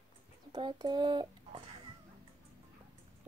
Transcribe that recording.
Aspetta.